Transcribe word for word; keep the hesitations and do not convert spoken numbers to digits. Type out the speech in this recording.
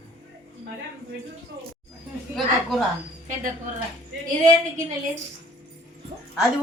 పెద్ద కూర. పెద్ద కూర. ఇదేంది గిన్నె లేదు. అది.